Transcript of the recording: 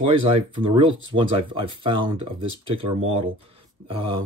From the real ones I've found of this particular model,